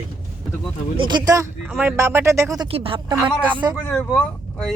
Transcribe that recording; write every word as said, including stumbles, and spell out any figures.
দেখি তো আমার বাবাটা, দেখো তো কি ভাবটা মারতেছে। আমার।